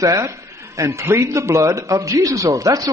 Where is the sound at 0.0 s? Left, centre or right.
Right.